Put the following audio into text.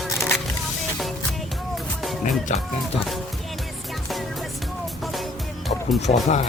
แน่นจัดแน่นจัด ขอบคุณฟอร์ซ่า